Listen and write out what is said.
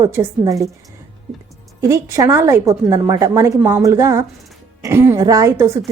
వచ్చేస్తుందండి. ఇది క్షణాల్లో అయిపోతుంది అనమాట. మనకి మామూలుగా రాయితో సుత్తి.